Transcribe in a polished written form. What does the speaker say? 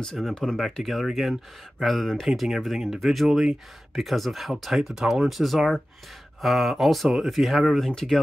And then put them back together again rather than painting everything individually because of how tight the tolerances are. Also, if you have everything together,